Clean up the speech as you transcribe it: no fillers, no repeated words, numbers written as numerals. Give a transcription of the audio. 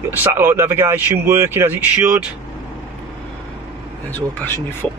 Got satellite navigation working as it should. There's all the passenger foot.